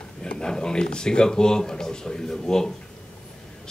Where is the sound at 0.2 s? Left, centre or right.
Left.